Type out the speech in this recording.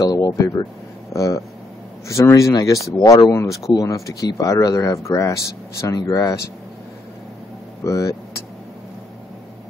The wallpaper. For some reason, I guess the water one was cool enough to keep. I'd rather have grass, sunny grass. But